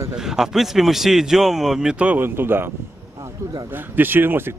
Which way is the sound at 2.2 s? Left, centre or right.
Right.